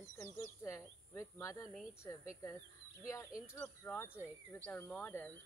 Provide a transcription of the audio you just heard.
Connected with Mother Nature because we are into a project with our model.